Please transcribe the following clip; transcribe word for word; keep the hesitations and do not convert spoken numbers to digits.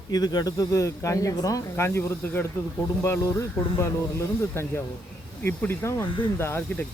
இதுக்கு அடுத்தது காஞ்சிபுரம், காஞ்சிபுரத்துக்கு அடுத்தது கொடும்பாளூர், கொடும்பாலூர்லேருந்து தஞ்சாவூர். இப்படி தான் வந்து இந்த ஆர்கிடெக்சர்.